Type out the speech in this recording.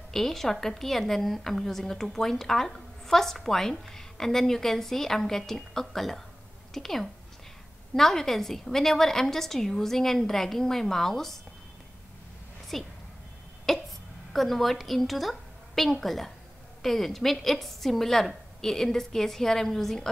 A shortcut key, and then I'm using a 2-point arc, first point, and then you can see I'm getting a color. Okay, now you can see whenever I'm just using and dragging my mouse, see it's convert into the pink color tangent, mean it's similar. In this case here I'm using a